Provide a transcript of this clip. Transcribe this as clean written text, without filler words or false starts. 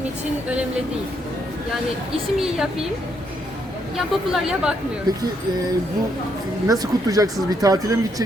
İçin önemli değil. Yani işimi iyi yapayım. Ya popülerliğe bakmıyorum. Peki bu nasıl kutlayacaksınız? Bir tatile mi gideceksiniz?